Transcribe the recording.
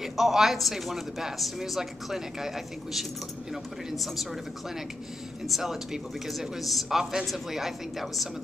Oh, I'd say one of the best. I mean, it was like a clinic. I think we should put it in some sort of a clinic and sell it to people, because it was offensively, I think that was some of the